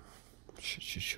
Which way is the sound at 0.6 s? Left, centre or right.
Right.